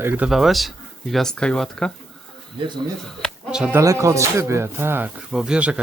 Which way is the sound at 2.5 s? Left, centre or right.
Centre.